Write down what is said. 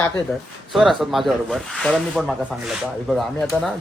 दाखवतात सर असतात माझ्याबरोबर, सरांनी पण माका सांगलं होता. हे बघा, आम्ही आता ना.